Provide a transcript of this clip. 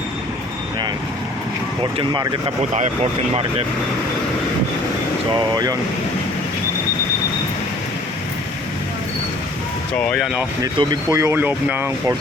Yan. Fortune Market na po tayo, Fortune Market. So, yun. So, ayan oh, may tubig po yung loob ng